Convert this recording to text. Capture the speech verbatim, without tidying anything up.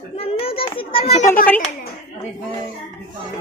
Mummy उधर sipper वाला इसको खोल दो परी।